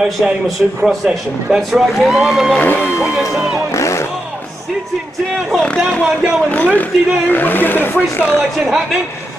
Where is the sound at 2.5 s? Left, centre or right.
Left.